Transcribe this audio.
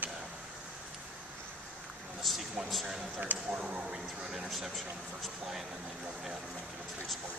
The sequence here in the third quarter where we threw an interception on the first play and then they drove down to make it a three-score